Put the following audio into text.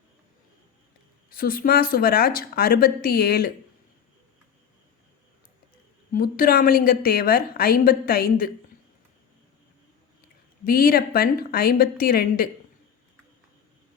Sushma Swaraj 67. Muthuramalinga Thevar 55. Veerappan 52.